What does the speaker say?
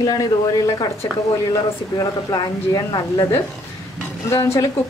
ഇതുപോലെയുള്ള കടച്ചക്ക പോലെയുള്ള റെസിപ്പികളൊക്കെ പ്ലാൻ ചെയ്യാൻ നല്ലത്. എന്താണെന്ന് വെച്ചാൽ കുക്ക്